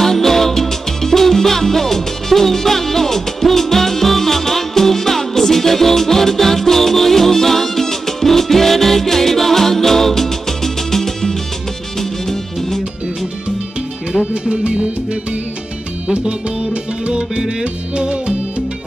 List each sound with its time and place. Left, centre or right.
0.0 s salsa music: centre
12.0 s music: centre
14.3 s music: right
17.9 s music: right